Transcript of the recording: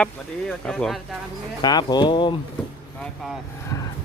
สวัสดี ครับผม เจอกันพรุ่งนี้ ครับผม ไปไป